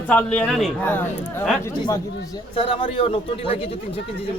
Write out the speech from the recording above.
চাল লিয়ে না নি? হ্যাঁ। স্যার, আমার ইয়ে নতুন টিলা কিছু 300 কেজি।